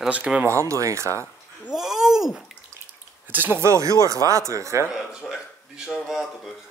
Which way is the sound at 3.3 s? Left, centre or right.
Right.